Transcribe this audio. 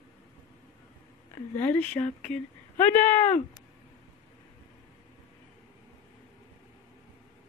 Is that a Shopkin? Oh no!